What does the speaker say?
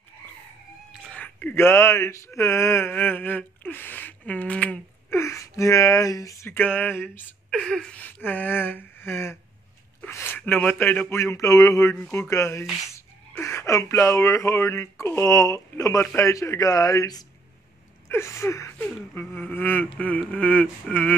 Guys. Guys, guys. Namatay na po yung flower horn ko, guys. Ang flower horn ko. Namatay siya, guys.